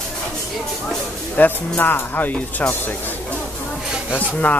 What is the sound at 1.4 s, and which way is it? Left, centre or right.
Speech, left.